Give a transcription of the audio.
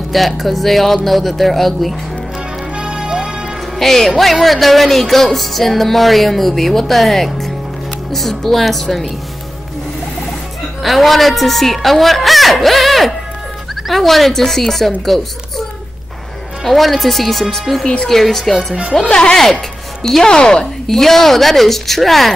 That because they all know that they're ugly. Hey, why weren't there any ghosts in the Mario movie? What the heck? This is blasphemy. I wanted to see some ghosts. I wanted to see some spooky, scary skeletons. What the heck? Yo, that is trash.